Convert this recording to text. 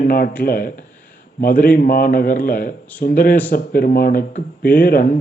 நாட்டில் மதுரை மாநகரில் சுந்தரேச பெருமானுக்கு பேரன்பு.